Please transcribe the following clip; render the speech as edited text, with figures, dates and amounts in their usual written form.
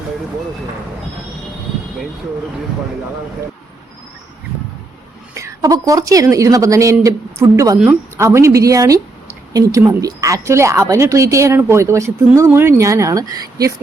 അപ്പോൾ കുറച്ച് ഇരുന്നപ്പോൾ തന്നെ എന്റെ ഫുഡ് വന്നു. അവന് ബിരിയാണി, എനിക്ക് മന്തി. ആക്ച്വലി അവന് ട്രീറ്റ് ചെയ്യാനാണ് പോയത്, പക്ഷെ തിന്നത് മുഴുവൻ ഞാനാണ്. യെസ്.